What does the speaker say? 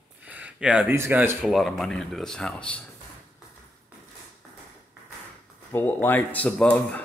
Yeah, these guys put a lot of money into this house. Bullet lights above.